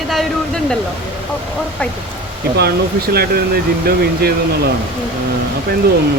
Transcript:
ഒരു ഇതുണ്ടല്ലോ, ഉറപ്പായിട്ടും. ഇപ്പൊ അൺഒഫീഷ്യലായിട്ട് വരുന്നത് ജിന്റോ വിൻ ചെയ്തു എന്നുള്ളതാണ്. അപ്പൊ എന്ത് തോന്നുന്നു?